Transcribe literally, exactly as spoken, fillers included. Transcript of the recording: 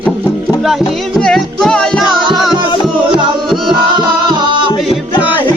ইব্রাহিমে কয়া রাসূলুল্লাহ, ইব্রাহিম।